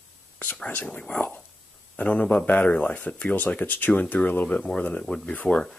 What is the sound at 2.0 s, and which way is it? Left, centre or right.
Speech, left.